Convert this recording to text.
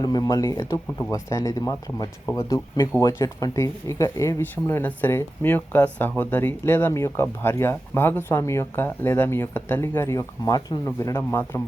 మిమ్మల్ని ఎత్తుకుంటూ వస్తాయనేది మాత్రం మర్చిపోవద్దు. మీకు వచ్చేటువంటి ఇక ఏ విషయంలో అయినా సరే మీ యొక్క సహోదరి లేదా మీ యొక్క భార్య, భాగస్వామి యొక్క లేదా మీ యొక్క తల్లి గారి యొక్క మాటలను వినడం మాత్రం.